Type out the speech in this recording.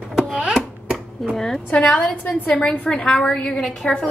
Yeah. Yeah. So now that it's been simmering for an hour, you're going to carefully